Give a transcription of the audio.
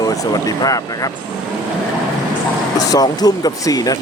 ดยสวัสดิภาพนะครับ2 ทุ่มกับ4 นาที